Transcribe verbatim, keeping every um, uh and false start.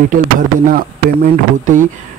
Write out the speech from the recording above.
Detail भर देना। Payment होते ही